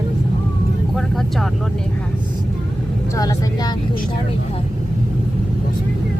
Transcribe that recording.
คนเขาจอดรถนี่ค่ะ จอดแล้วก็ย่างขึ้นทางนี้ค่ะ